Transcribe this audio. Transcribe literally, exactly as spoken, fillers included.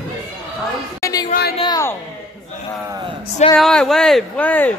Ending right now. Say hi, wave, wave.